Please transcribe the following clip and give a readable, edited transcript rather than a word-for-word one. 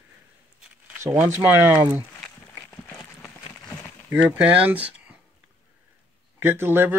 So once my EurPans get delivered,